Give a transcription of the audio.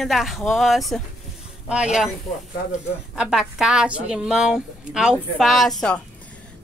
Da roça. Olha, ó. Abacate, limão, alface, ó.